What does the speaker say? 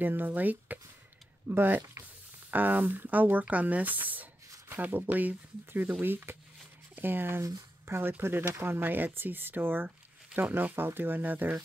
In the lake. But I'll work on this probably through the week and probably put it up on my Etsy store. Don't know if I'll do another.